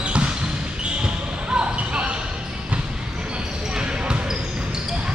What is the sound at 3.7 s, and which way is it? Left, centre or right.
Basketball bounce, right.